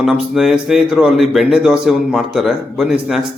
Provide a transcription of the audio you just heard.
ನಮ್ಮ ಸ್ನೇಹಿತರು ಅಲ್ಲಿ ಬೆಣ್ಣೆ ದೋಸೆ ಒಂದು ಮಾಡ್ತಾರೆ, ಬನ್ನಿ ಸ್ನ್ಯಾಕ್ಸ್.